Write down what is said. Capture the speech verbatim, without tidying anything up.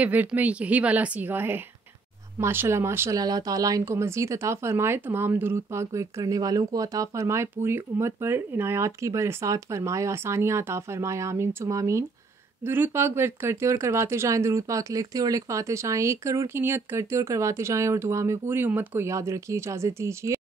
विर्द में यही वाला सीगा है। माशाअल्लाह माशाअल्लाह, अल्लाह ताला इनको मज़ीद अता फ़रमाए, तमाम दुरूद पाक विर्द करने वालों को अता फ़रमाए, पूरी उम्मत पर इनायात की बरसात फ़रमाए, आसानियाँ अता फ़रमाए, आमीन सुम्मा आमीन। दुरूद पाक विर्द करते और करवाते जाएँ, दुरूद पाक लिखते और लिखवाते जाएँ, एक करोड़ की नियत करते और करवाते जाएँ और दुआ में पूरी उम्मत को याद रखिए। इजाज़त दीजिए।